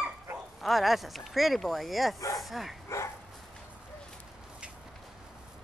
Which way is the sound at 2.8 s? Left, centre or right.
Left.